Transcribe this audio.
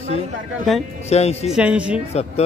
काय? 86. 86. 70.